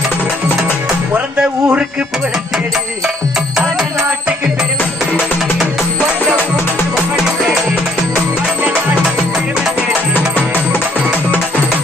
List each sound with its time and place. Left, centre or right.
1.4 s a man's voice: centre
10.2 s music: left